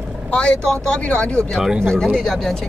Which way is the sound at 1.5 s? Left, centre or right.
Centre.